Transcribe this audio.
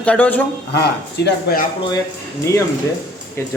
કાઢો છો? હા ચિરાગભાઈ, આપણો એક નિયમ છે કે.